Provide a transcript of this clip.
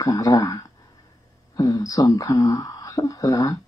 ၶႃႇရႃႇ သင်ႇၶႃႇရႃႇ